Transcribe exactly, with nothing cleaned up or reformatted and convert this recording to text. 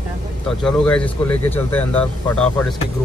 तो चलो गाइस इसको लेके चलते हैं अंदर फटाफट, इसकी।